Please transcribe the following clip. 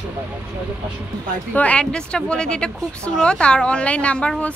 তো অ্যাড্রেসটা বলে দিই, এটা খুব সুরত, আর অনলাইন নাম্বার হচ্ছে।